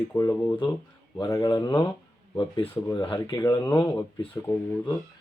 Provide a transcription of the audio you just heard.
ಕೊಳ್ಳಬಹುದು, ವರಗಳನ್ನು ಒಪ್ಪಿಸಬಹುದು, ಹರಕೆಗಳನ್ನು ಒಪ್ಪಿಸಿಕೊಳ್ಳಬಹುದು.